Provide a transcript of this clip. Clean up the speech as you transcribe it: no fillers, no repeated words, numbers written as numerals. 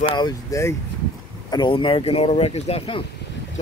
Hours a day at allamericanautorecords.com.